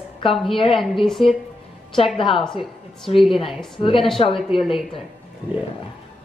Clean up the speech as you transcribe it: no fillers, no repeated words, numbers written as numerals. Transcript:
Come here and visit. Check the house. It's really nice. We're gonna show it to you later. Yeah.